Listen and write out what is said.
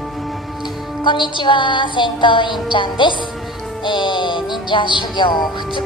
こんにちは、戦闘員ちゃんです。忍者修行2